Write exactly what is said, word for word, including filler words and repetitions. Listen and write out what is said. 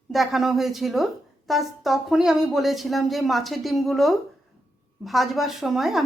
দেখানো হয়েছিল। তা তখনই আমি বলেছিলাম যে মাছের ডিমগুলো ভাজবার সময়।